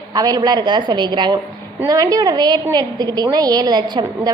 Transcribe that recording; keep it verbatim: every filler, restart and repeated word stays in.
அவைலபிளாக இருக்கதா சொல்லியிருக்கிறாங்க. இந்த வண்டியோட ரேட்னு எடுத்துக்கிட்டிங்கன்னா ஏழு லட்சம். இந்த.